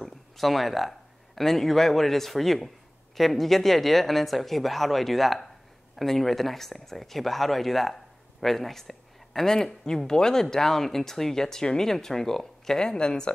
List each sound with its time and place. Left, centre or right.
0.0 s speech: centre